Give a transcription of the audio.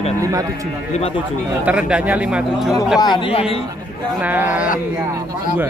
57. 57. Terendahnya 57, tertinggi 62.